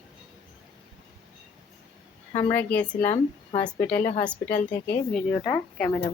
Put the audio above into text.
আমরা গিয়েছিলাম হসপিটালে, হসপিটাল থেকে ভিডিওটা ক্যামেরা।